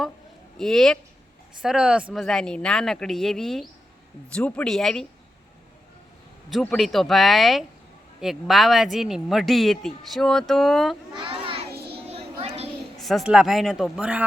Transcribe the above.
એક સરસ મજાની નાનકડી એવી ઝૂંપડી આવી. ઝૂંપડી તો ભાઈ એક બાવાજીની મઢી હતી. શું હતું? સસલાભાઈને તો.